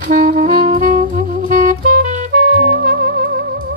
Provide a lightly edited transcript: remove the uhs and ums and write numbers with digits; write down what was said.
(no speech)